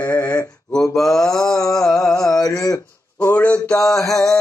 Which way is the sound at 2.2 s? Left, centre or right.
Left.